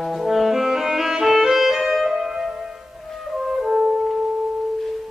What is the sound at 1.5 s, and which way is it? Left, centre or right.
Music, centre.